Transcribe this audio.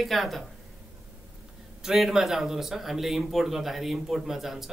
कहाँ त ट्रेडमा जाँदो रहेछ। हामीले इम्पोर्ट गर्दाखेरि इम्पोर्टमा जान्छ।